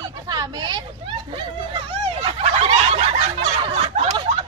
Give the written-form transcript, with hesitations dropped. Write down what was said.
Dito sa amin?